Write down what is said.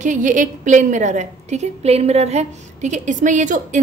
ये एक plane mirror है, ठीक है, प्लेन मिरर है, ठीक है। इसमें ये जो